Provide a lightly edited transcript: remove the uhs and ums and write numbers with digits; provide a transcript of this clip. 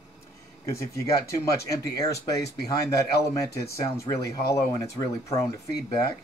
Because if you got too much empty airspace behind that element, it sounds really hollow and it's really prone to feedback.